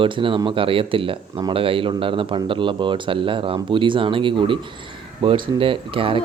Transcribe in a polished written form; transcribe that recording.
ബേഡ്സിനെ നമുക്കറിയത്തില്ല. നമ്മുടെ കയ്യിലുണ്ടായിരുന്ന പണ്ടുള്ള ബേഡ്സ് അല്ല, റാംപൂരീസ് ആണെങ്കിൽ കൂടി ബേഡ്സിന്റെ.